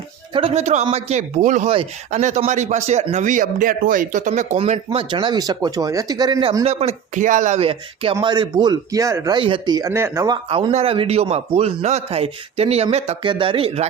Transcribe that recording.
ખેડૂત મિત્રો, આમાં ક્યાંય ભૂલ હોય અને તમારી પાસે નવી અપડેટ હોય તો તમે કોમેન્ટમાં જણાવી શકો છો, જેથી કરીને અમને પણ ખ્યાલ આવે કે અમારી ભૂલ ક્યાં રહી હતી અને નવા આવનારા વિડીયોમાં ભૂલ ન થાય તેની અમે તકેદારી રાખી.